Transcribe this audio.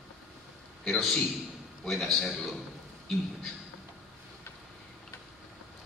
Pero sí puede hacerlo y mucho.